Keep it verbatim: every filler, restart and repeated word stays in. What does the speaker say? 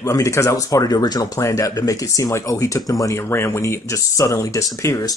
I mean, because that was part of the original plan that to make it seem like, oh, he took the money and ran when he just suddenly disappears.